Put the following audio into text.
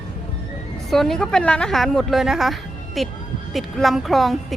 โซนนี้ก็เป็นร้านอาหารหมดเลยนะคะ ติดลำคลองติด